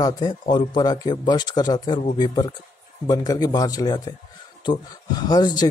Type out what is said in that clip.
आते हैं और ऊपर आके बर्स्ट कर जाते हैं और वो वेपर बन करके बाहर चले जाते हैं। तो हर जगह।